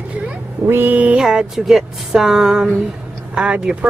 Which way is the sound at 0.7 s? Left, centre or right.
Right.